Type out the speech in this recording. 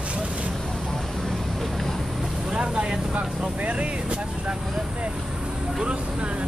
Urang aya tukang strawberry pas sedang urang teh. Urus nah.